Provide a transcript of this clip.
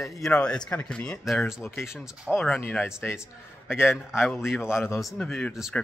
You know, it's kind of convenient. There's locations all around the United States. Again, I will leave a lot of those in the video description.